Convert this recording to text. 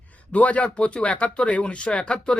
2025 71-এ 1971।